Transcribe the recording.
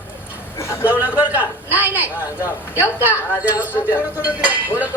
हात लावू नका बरं का. नाही नाही. हा, जा. देऊ का? हा, द्या, असू द्या. थोडं.